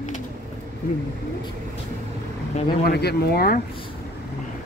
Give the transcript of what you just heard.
You want to get more?